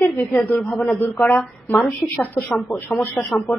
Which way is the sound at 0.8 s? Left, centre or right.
Left.